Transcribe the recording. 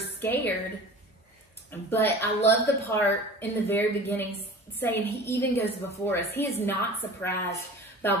Scared. But I love the part in the very beginning saying he even goes before us. He is not surprised by